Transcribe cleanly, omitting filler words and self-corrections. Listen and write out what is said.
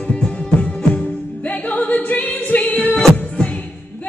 There go the dreams we used to see.